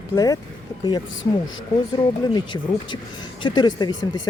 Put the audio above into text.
Плед, такий як в смужку зроблений, чи в рубчик, 480.